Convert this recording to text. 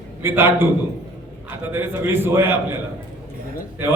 मी ताट धुतो. आता तरी सगळी सोय आहे आपल्याला. तेव्हा.